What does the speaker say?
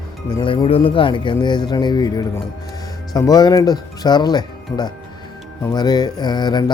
നിങ്ങളെയും കൂടി ഒന്ന് കാണിക്കാമെന്ന് വിചാരിച്ചിട്ടാണ് ഈ വീഡിയോ എടുക്കുന്നത്. സംഭവം എങ്ങനെയുണ്ട്? ഉഷാറല്ലേ? ഉണ്ടാ അവന്മാർ.